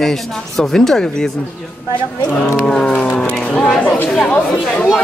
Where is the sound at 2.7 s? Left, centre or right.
Centre.